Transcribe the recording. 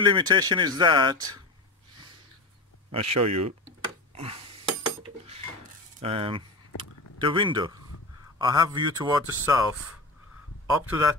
Limitation is that, I'll show you, the window. I have view toward the south up to that.